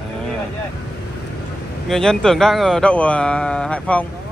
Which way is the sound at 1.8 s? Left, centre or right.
Centre.